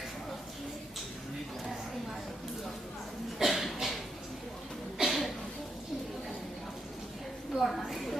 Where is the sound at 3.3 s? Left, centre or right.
Centre.